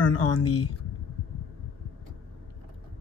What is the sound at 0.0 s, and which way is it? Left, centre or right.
Speech, left.